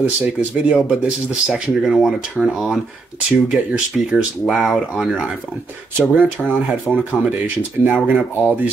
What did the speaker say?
For the sake of this video, but this is the section you're going to want to turn on to get your speakers loud on your iPhone. So we're going to turn on headphone accommodations, and now we're going to have all these